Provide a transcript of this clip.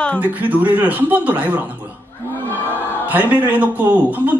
근데 그 노래를 한 번도 라이브를 안 한 거야. 발매를 해놓고 한 번도.